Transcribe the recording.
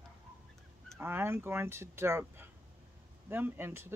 I'm going to dump them into the